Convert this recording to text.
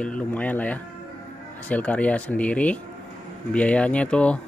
Lumayan lah ya, hasil karya sendiri. Biayanya itu